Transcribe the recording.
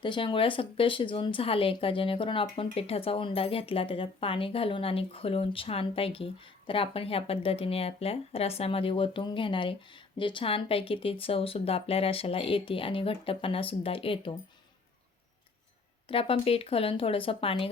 तर शेंगोळ्या सगळे शिजवून झाले का, जेणेकरून आपण पिठाचा उंडा घेतला, त्याच्यात पाणी घालून आणि खोलून छानपैकी तर आपण ह्या पद्धतीने आपल्या रसामध्ये ओतून घेणार आहे. म्हणजे छानपैकी ती चवसुद्धा आपल्या रशाला येते आणि घट्टपणासुद्धा येतो. तर आपण पीठ घालून थोडंसं पाणी.